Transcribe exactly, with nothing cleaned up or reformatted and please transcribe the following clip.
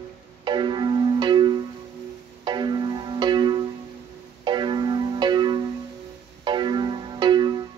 (no speech)